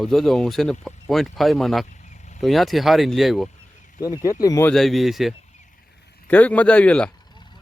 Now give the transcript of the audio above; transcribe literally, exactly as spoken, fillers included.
જોજો, હું છે ને પોઈન્ટ ફાઈવમાં નાખ તો ત્યાંથી હારીને લઈ આવ્યો, તો એને કેટલી મોજ આવી છે. કેવી મજા આવી એલા?